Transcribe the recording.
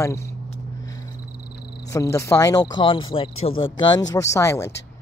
From the final conflict till the guns were silent.